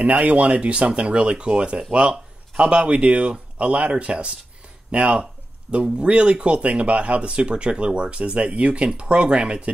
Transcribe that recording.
And now you want to do something really cool with it. Well, how about we do a ladder test? Now, the really cool thing about how the SuperTrickler works is that you can program it to